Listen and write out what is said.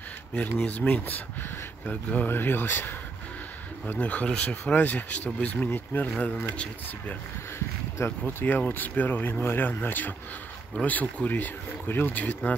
Мир не изменится. Как говорилось в одной хорошей фразе, чтобы изменить мир, надо начать с себя. Так вот, я вот с 1 января начал. Бросил курить. Курил 19.